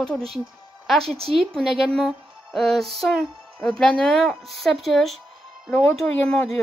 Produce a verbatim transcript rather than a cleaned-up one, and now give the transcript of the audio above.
Retour du signe archétype. On a également euh, son euh, planeur, sa pioche, le retour également du